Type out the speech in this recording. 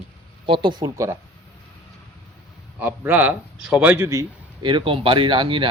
কত ফুল করা। আমরা সবাই যদি এরকম বাড়ির আঙিনা।